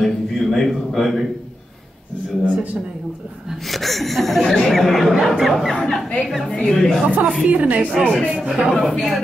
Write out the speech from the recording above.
1994, begrijp ik. Dus, 96. Nee, vanaf 94. Oh, vanaf 94. Oh. Vanaf.